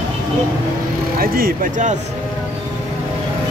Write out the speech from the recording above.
हाँ जी 50।